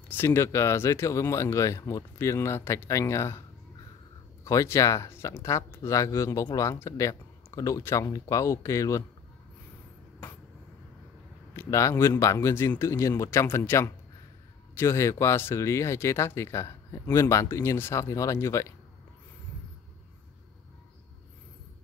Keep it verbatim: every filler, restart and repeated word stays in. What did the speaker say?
Xin được uh, giới thiệu với mọi người một viên thạch anh uh, khói trà dạng tháp, da gương bóng loáng rất đẹp, có độ trong thì quá ok luôn. Đá nguyên bản nguyên zin tự nhiên một trăm phần trăm, chưa hề qua xử lý hay chế tác gì cả. Nguyên bản tự nhiên sao thì nó là như vậy.